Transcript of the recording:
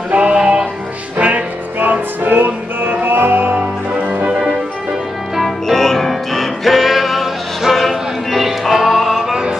Schmeckt ganz wunderbar. Und die Pärchen, die haben